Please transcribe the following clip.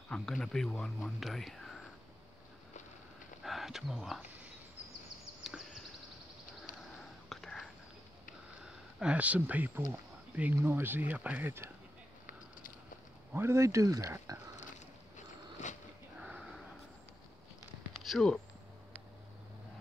I'm going to be one one day. Tomorrow. Look at that. There's some people being noisy up ahead. Why do they do that? Sure.